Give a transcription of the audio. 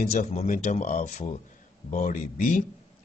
Change of momentum of body B.